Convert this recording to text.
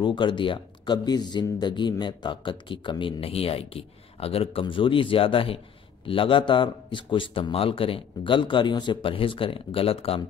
कर दिया, कभी ज़िंदगी में ताकत की कमी नहीं आएगी। अगर कमज़ोरी ज़्यादा है, लगातार इसको इस्तेमाल करें, गलत कारियों से परहेज़ करें, गलत काम।